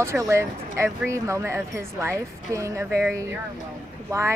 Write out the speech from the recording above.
Walter lived every moment of his life being a very wise.